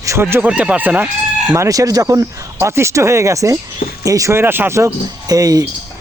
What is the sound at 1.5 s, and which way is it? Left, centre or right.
Speech, right.